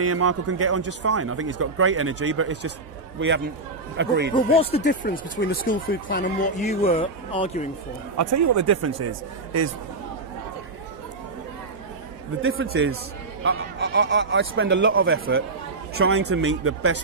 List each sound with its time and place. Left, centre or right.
0.0 s a man's voice: right
4.3 s speech: centre
8.2 s speech: right
12.4 s a man's voice: right